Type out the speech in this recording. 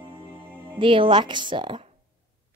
The Alexa.